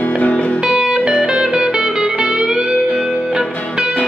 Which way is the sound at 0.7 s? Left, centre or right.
Centre.